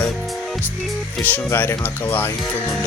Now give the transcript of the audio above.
ഫിഷും കാര്യങ്ങളൊക്കെ വാങ്ങിക്കുന്നുണ്ട്.